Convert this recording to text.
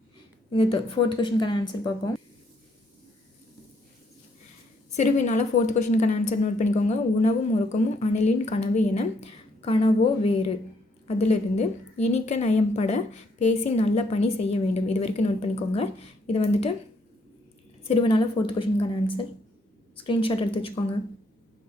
இந்த fourth கொஷினுக்கான answer பார்ப்போம். சிறுவினால் fourth கொஷினுக்கான answer note பண்ணிக்கோங்க. உணவும் உறக்கமும் அணிலின் கனவு என கனவோ வேறு. அதிலிருந்து இனிக்க நயம்பட பேசி நல்ல பணி செய்ய வேண்டும். இது வரைக்கும் நோட் பண்ணிக்கோங்க. இது வந்துட்டு சிறுவனால் ஃபோர்த் கொஷினுக்கான ஆன்சர். ஸ்க்ரீன்ஷாட் எடுத்து வச்சுக்கோங்க.